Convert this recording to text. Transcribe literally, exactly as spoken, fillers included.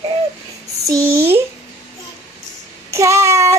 C. Cat.